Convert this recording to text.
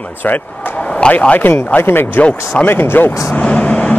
Right? I can make jokes. I'm making jokes.